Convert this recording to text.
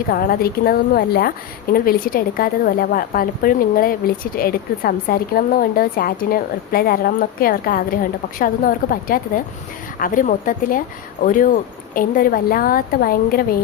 കാണാതിരിക്കുന്നതൊന്നുമല്ല, നിങ്ങൾ വിളിച്ചിട്ട് എടുക്കാത്തതുമല്ല. പലപ്പോഴും നിങ്ങളെ വിളിച്ചിട്ട് സംസാരിക്കണം എന്നുണ്ട്, ചാറ്റിന് റിപ്ലൈ തരണം എന്നൊക്കെ അവർക്ക് ആഗ്രഹമുണ്ട്. പക്ഷെ അതൊന്നും അവർക്ക് പറ്റാത്തത് അവർ മൊത്തത്തിൽ ഒരു എന്തൊരു വല്ലാത്ത ഭയങ്കര.